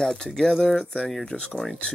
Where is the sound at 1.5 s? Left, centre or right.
Centre.